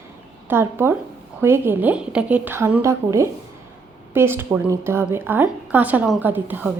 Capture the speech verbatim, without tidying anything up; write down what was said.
তারপর হয়ে গেলে এটাকে ঠান্ডা করে পেস্ট করে নিতে হবে আর কাঁচা লঙ্কা দিতে হবে।